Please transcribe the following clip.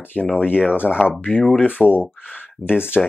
you know, yells, and how beautiful this deck.